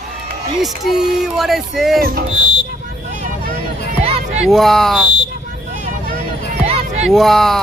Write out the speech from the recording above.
মিষ্টি, what a save! Wow.